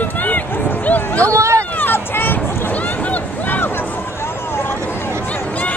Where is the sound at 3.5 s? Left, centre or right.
Left.